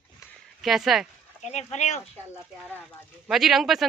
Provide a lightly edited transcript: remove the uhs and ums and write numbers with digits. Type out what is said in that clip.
कैसा है? चले परे हो। माशाअल्लाह प्यारा है बाजी। बाजी रंग पसंद।